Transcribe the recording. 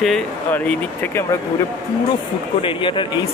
আর এই দিক থেকে আমরা ঘুরে পুরো ফুড কোর্ট এরিয়াটার এই।